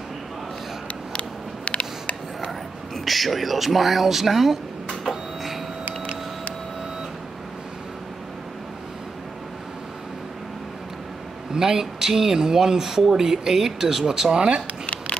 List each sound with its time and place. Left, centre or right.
1.1 s a sound: left
3.1 s speech: centre
5.0 s printer: centre
11.5 s speech: centre